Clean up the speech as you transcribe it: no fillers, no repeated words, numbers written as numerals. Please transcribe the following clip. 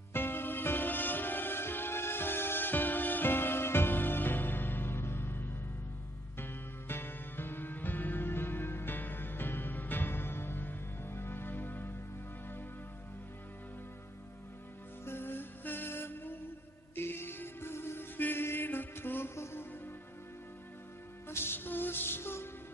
Θεέ μου, είναι δυνατό να σώσω.